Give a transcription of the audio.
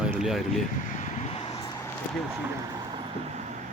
Ayrılıyor ayrılıyor.